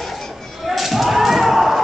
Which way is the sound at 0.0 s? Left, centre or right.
Centre.